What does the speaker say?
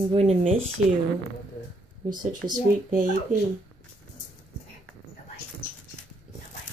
I'm going to miss you. You're such a sweet baby.